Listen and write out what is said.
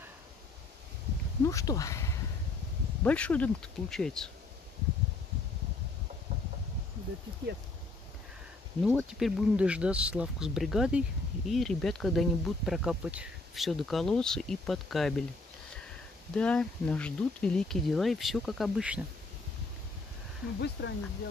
Ну что, большой домик-то получается. Да пипец. Ну вот теперь будем дожидаться Славку с бригадой и ребят, когда они будут прокапывать все до колодца и под кабель. Да, нас ждут великие дела и все как обычно. Ну быстро они сделали.